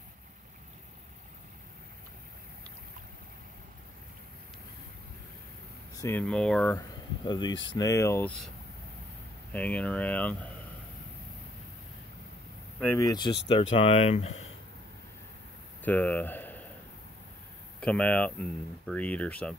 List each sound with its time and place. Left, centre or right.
5.9 s speech: centre
9.5 s speech: centre
12.8 s speech: centre; by 14.5 s left
15.8 s a sound: centre
17.7 s speech: centre